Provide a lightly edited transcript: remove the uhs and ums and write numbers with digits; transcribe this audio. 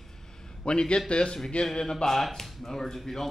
When you get this, if you get it in a box, in other words, if you don't